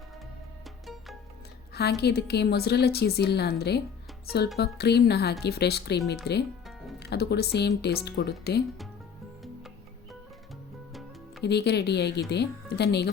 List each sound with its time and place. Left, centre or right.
1.7 s a woman's voice: left
9.4 s music: centre
11.4 s a woman's voice: left